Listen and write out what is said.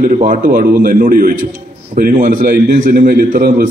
ഒരു പാട്ട് പാടുമെന്ന് എന്നോട് ചോദിച്ചു. അപ്പോൾ എനിക്ക് മനസ്സിലായി ഇന്ത്യൻ സിനിമയിൽ ഇത്തരം.